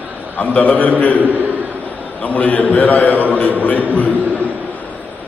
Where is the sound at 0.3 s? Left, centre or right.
Left.